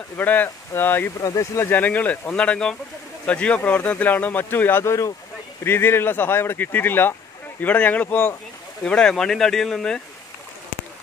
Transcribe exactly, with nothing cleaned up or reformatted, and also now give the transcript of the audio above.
ഇവിടെ ഈ പ്രദേശത്തുള്ള ജനങ്ങൾ ഒന്നടങ്കം സജീവ പ്രവർത്തനത്തിലാണ്. മറ്റു യാതൊരു രീതിയിലുള്ള സഹായം ഇവിടെ കിട്ടിയിട്ടില്ല. ഇവിടെ ഞങ്ങളിപ്പോൾ ഇവിടെ മണ്ണിന്റെ അടിയിൽ നിന്ന്.